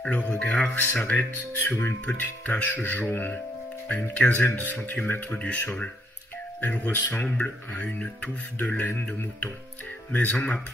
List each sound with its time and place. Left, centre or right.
0.0 s speech: centre